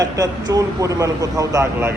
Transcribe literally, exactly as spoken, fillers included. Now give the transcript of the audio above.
একটা চুল পরিমাণ কোথাও দাগ লাগে।